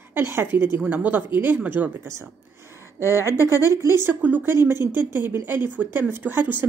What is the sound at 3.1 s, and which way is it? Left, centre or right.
Speech, right.